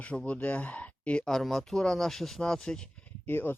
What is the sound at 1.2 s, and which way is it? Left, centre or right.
Speech, centre.